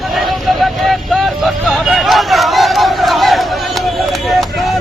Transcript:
গ্রেপ্তার করতে হবে।